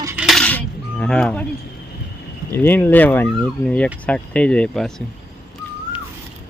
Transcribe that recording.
હા, વીણ લેવાની, એટલું એક શાક થઈ જાય પાછું.